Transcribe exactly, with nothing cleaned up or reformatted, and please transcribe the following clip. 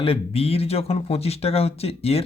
তাহলে বির যখন পঁচিশ টাকা হচ্ছে, এর।